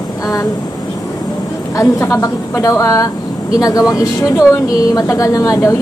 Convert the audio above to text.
Ano, tsaka bakit pa daw ginagawang issue doon, eh, matagal na nga daw.